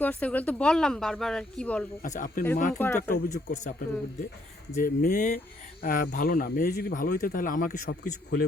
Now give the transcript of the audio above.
করছে এগুলো তো বললাম বারবার, আর কি বলবো। আচ্ছা, আপনার মা কিন্তু একটা অভিযোগ করছে আপনার বিরুদ্ধে যে মেয়ে ভালো না, মেয়ে যদি ভালো হইতো তাহলে আমাকে সব কিছু খুলে।